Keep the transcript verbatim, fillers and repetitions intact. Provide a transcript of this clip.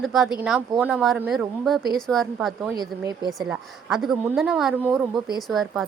வந்து பார்த்தீங்கன்னா போன வாரமே ரொம்ப பேசுவார்னு பார்த்தோம், எதுவுமே பேசலை. அதுக்கு முந்தின வாரமும் ரொம்ப பேசுவார் பார்த்தோம்.